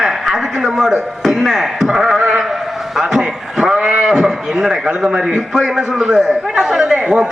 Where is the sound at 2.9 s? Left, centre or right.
Centre.